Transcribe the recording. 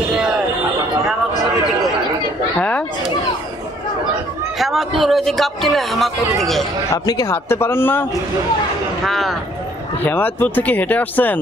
হ্যাঁ, হেমায়েতপুর, ওই যে গাবতলী হেমায়েতপুরের দিকে। আপনি কি হাঁটতে পারেন না? হ্যাঁ। হেমায়েতপুর থেকে হেঁটে আসছেন?